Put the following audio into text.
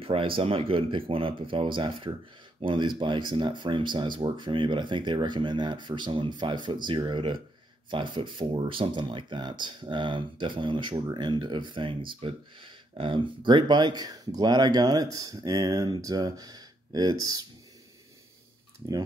Price. I might go ahead and pick one up if I was after one of these bikes and that frame size worked for me, but I think they recommend that for someone 5'0" to 5'4" or something like that. Definitely on the shorter end of things, but great bike. Glad I got it, and it's, you know,